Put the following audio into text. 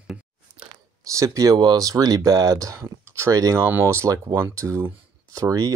Scipio was really bad, trading almost like 1 to 3.